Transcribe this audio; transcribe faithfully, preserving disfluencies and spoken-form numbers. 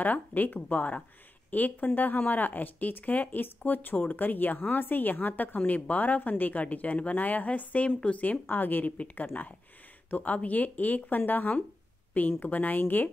एक बारह, एक फंदा हमारा स्टिच है, इसको छोड़कर यहाँ से यहाँ तक हमने बारह फंदे का डिजाइन बनाया है। Same to same आगे रिपीट करना है। तो अब ये एक फंदा हम पिंक बनाएंगे।